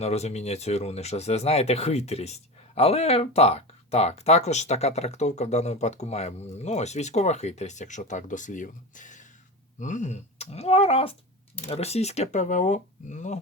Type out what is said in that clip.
Розуміння цієї руни, що це, знаєте, хитрість. Але так, також така трактовка в даному випадку має. Ну, ось військова хитрість, якщо так дослівно. Ну, гаразд. Російське ПВО, ну,